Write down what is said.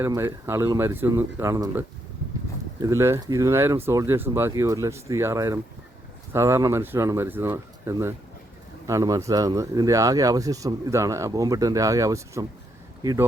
ആളുകൾ മരിച്ചു എന്ന് കാണുന്നുണ്ട്. ഇതിൽ 20,000 സോൾജേഴ്സും ബാക്കി 1,06,000 സാധാരണ മനുഷ്യരാണ് മരിച്ചത് എന്ന് ആണ് മനസ്സിലാകുന്നത്. ഇതിന്റെ ആകെ അവശിഷ്ടം ഇതാണ്. ആ ബോംബിട്ടതിന്റെ ആകെ അവശിഷ്ടം ഈ.